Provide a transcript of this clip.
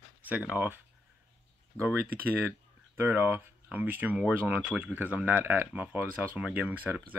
Second off, go rate the kid. Third off, I'm gonna be streaming Warzone on Twitch because I'm not at my father's house where my gaming setup is